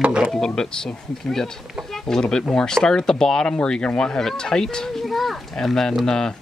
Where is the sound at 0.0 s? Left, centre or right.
Right.